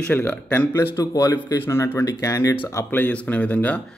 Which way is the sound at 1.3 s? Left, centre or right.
Left.